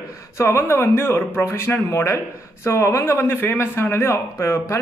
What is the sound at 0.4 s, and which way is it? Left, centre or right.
Speech, left.